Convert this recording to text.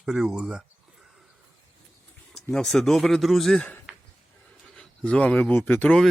Привоза. На все добре, друзі. З вами був Петрович.